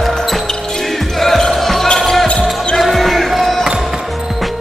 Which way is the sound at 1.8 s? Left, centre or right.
Centre.